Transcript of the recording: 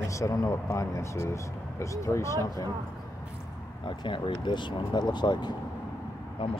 I don't know what Banyas is. It's 3 something. I can't read this one. That looks like almost.